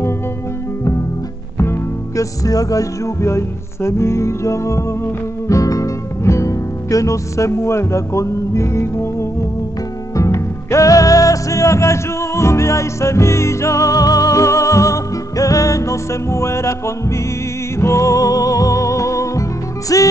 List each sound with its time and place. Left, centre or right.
1.6 s music: left
2.4 s music: left